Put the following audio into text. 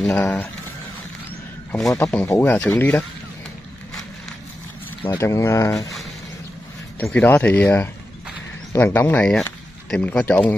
Không có tóc bằng phủ ra xử lý đất. Mà trong khi đó thì cái lần tống này á, thì mình có trộn.